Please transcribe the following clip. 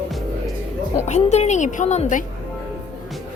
어, 핸들링이 편한데?